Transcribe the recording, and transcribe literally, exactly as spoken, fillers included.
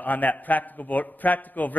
On that practical, practical